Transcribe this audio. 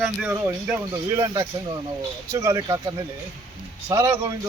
ಗಾಂಧಿಯವರು ಹಿಂದೆ ಒಂದು wheel and action ನಾವು ಅಚ್ಚುಗಾಲಿ ಕಾರ್ಖಾನೆಯಲ್ಲಿ ಸಾರಾ ಗೋವಿಂದ.